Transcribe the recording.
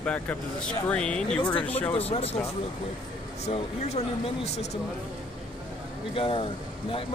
Back up to the screen. You were going to show us some stuff real quick. So here's our new menu system. We got our night.